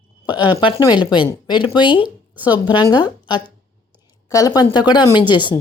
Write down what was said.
పట్నం వెళ్ళిపోయింది. వెళ్ళిపోయి శుభ్రంగా ఆ కలపంతా కూడా అమ్మించేసింది.